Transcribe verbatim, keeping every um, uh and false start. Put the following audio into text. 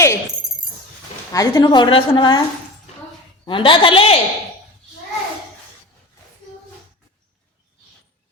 ఆదిత్య, నువ్వు పౌడర్ రాసుకున్నావా? ఉందా తల్లి?